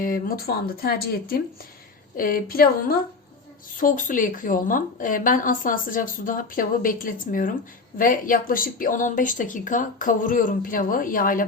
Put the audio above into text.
Mutfağımda tercih ettiğim pilavımı soğuk suyla yıkıyor olmam. Ben asla sıcak suda pilavı bekletmiyorum ve yaklaşık bir 10-15 dakika kavuruyorum pilavı yağ ile.